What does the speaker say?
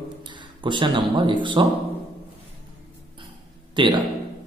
Question number 113।